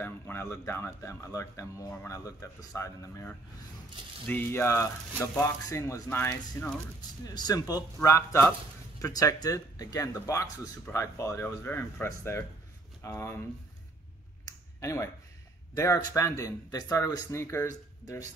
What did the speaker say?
When I looked down at them, I liked them more when I looked at the side in the mirror. The boxing was nice, you know, simple, wrapped up, protected. Again, the box was super high quality. I was very impressed there. Anyway, they are expanding. They started with sneakers. They're